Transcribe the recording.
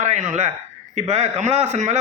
ஆராயணும்ல. இப்போ கமலஹாசன் மேலே.